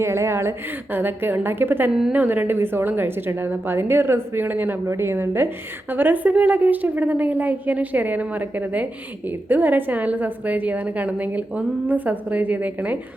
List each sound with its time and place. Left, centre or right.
0.0 s a woman's voice: right
1.9 s a woman's voice: centre
2.1 s a woman's voice: right